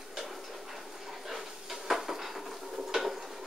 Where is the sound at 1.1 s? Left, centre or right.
Centre.